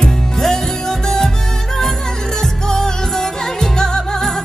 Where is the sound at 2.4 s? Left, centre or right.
Centre.